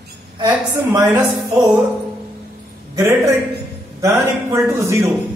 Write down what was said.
X minus 4 greater than equal to 0।